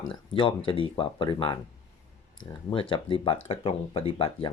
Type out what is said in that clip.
ย่อมจะดีกว่าปริมาณ เมื่อจะปฏิบัติก็จงปฏิบัติอย่าง